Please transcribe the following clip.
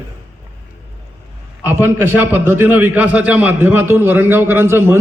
आपण कशा पद्धतीनं विकासाच्या माध्यमातून वरणगावकरांचं मन.